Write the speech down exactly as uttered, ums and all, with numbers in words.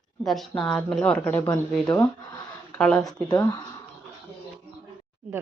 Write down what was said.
ದರ್ಶನ ಆದಮೇಲೆ ಹೊರಗಡೆ ಬಂದ್ವಿ. ಇದು ಕಾಳಹಸ್ತಿದು.